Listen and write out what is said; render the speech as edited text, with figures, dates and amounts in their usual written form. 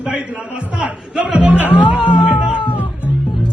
Daj dla was tak. Dobra, dobra, ja to zrobię tak.